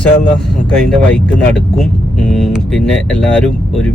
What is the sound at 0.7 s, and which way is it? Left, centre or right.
Speech, centre.